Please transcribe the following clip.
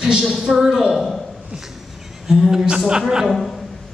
Because you're fertile. Yeah, you're so fertile.